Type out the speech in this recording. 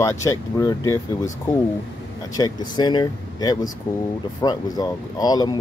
I checked the rear diff, it was cool. I checked the center, that was cool. The front was all good. All of them.